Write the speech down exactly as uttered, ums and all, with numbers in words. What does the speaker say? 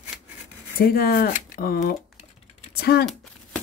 제가 어, 창.